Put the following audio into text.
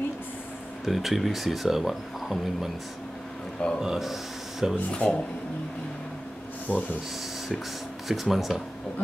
Weeks. 23 weeks is what? How many months? About 7, 4. 4 to 6 months.